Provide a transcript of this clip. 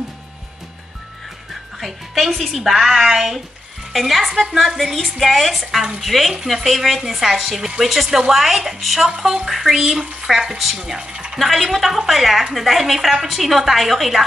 Okay, thanks, Sisi. Bye! And last but not the least, guys, ang drink na favorite ni Sachi, which is the white choco cream frappuccino. Nakalimutan ko pala na dahil may frappuccino tayo, kailangan